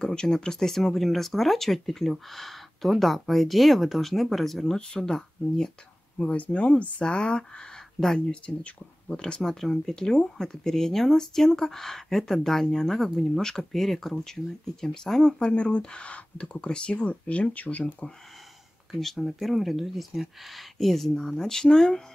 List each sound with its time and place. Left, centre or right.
0.0 s speech: centre
4.7 s speech: centre
6.1 s speech: left
18.9 s speech: centre